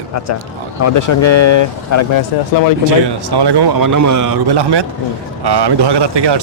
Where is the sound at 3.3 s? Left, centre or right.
Right.